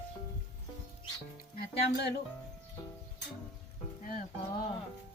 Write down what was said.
อ่ะจำเลยลูก เออพอ